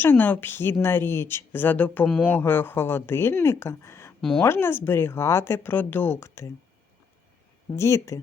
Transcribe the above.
Необхідна річ. За допомогою холодильника можна зберігати продукти. Діти,